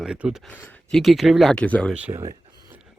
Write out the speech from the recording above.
Тут тільки кривляки залишили.